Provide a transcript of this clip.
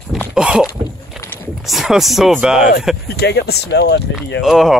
Oh, smells so bad. You can't get the smell on video. Oh.